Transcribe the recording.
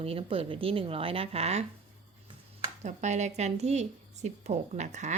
นี้ต้องเปิดไว้ที่100นะคะ ต่อไปรายการที่ 16 นะคะ